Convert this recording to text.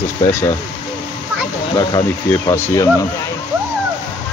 Es besser. Da kann nicht viel passieren. Ne?